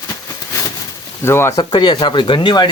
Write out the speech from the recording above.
જો આ સક્કરિયા છે આપણી ઘરની વાડી.